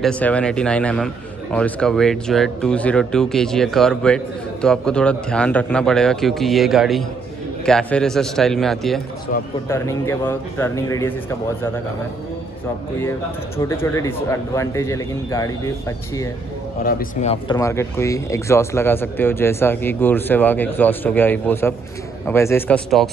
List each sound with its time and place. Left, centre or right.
0.0 s a man's voice: centre
13.7 s speech: centre
16.8 s speech: left
17.6 s speech: centre